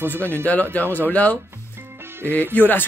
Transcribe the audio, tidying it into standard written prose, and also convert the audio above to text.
Alfonso Cañón ya hemos hablado. Y Horacio.